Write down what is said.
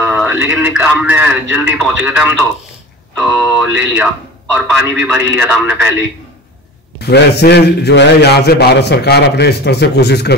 लेकिन हमने जल्दी पहुंच गए थे हम तो ले लिया, और पानी भी भर ही लिया था हमने पहले ही। वैसे जो है यहाँ से भारत सरकार अपने स्तर से कोशिश कर।